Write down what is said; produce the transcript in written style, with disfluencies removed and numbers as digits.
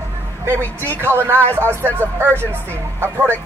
May we decolonize our sense of urgency, of productivity.